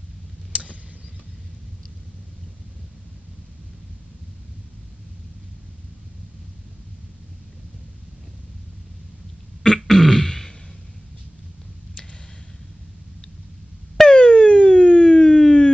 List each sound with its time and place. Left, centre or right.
9.8 s throat clearing: centre
11.9 s a sound: left
14.0 s siren: left